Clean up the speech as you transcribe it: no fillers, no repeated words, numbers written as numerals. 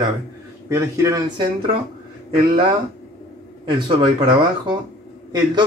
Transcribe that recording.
Voy a elegir en el centro el La, el Sol va a ir para abajo, el Do.